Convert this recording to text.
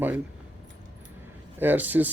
Eğer siz